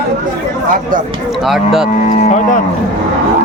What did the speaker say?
8 দাঁত। 8 দাঁত। 6 দাঁত।